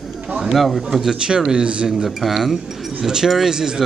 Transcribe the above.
And now we put the cherries in the pan. The cherries is the